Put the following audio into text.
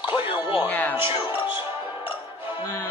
Player one, Now. Choose.